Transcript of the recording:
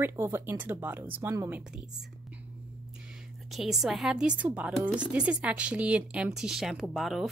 Pour it over into the bottles. One moment, please. Okay, so I have these two bottles. This is actually an empty shampoo bottle.